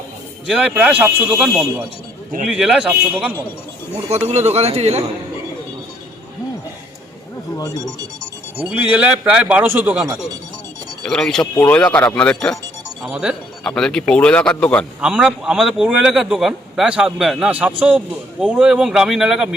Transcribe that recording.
জেলায় প্রায় 700 দোকান বন্ধ আছে। হুগলি জেলায় 700 দোকান বন্ধ আছে। মোট কতগুলো দোকান আছে জেলায়? হুগলি জেলায় প্রায় 1200 দোকান আছে। এগুলো কি সব পৌর এলাকার আপনাদেরটা? আমাদের? আপনাদের কি পৌর এলাকার দোকান? আমাদের পৌর এলাকার দোকান প্রায় 700 পৌর এবং গ্রামীণ এলাকা।